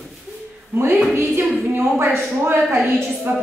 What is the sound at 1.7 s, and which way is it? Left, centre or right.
Speech, right.